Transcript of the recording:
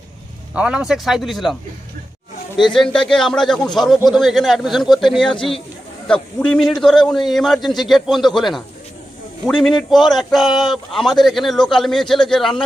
আমার নাম শেখ সাইদুল ইসলাম। পেশেন্টটাকে আমরা যখন সর্বপ্রথম এখানে অ্যাডমিশন করতে নিয়ে আসি, তা 20 মিনিট ধরে উনি এমার্জেন্সি গেট পর্যন্ত খোলে না। 20 মিনিট পর একটা আমাদের এখানে লোকাল মেয়ে ছেলে যে রান্না